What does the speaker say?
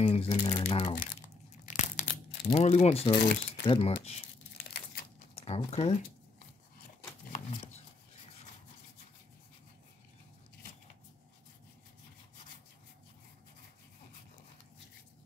In there now. No one really wants those that much. Okay.